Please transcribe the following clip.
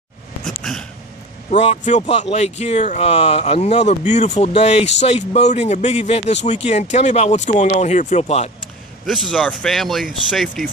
Rock Philpott Lake here. Another beautiful day. Safe boating, a big event this weekend. Tell me about what's going on here at Philpott. This is our family safety